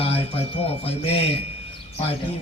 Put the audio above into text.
ายฝ่ายพ่อฝ่ายแม่ ฝ่ายพี่